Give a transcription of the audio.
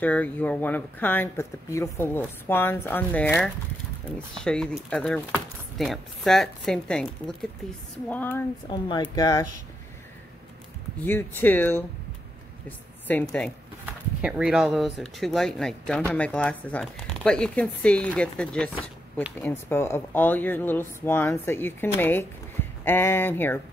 You are one of a kind, but the beautiful little swans on there. Let me show you the other stamp set. Same thing. Look at these swans. Oh my gosh. You too. Same thing. Can't read all those. They're too light and I don't have my glasses on. But you can see, you get the gist with the inspo of all your little swans that you can make. And here,